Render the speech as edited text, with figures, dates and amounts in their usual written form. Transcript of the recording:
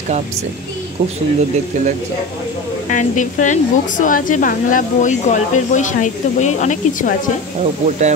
কাপসে খুব সুন্দর দেখতে লাগছে। অ্যান্ড ডিফারেন্ট বুকসও আছে, বাংলা বই, গল্পের বই, সাহিত্য বই, অনেক কিছু আছে। আর ওপরটায়।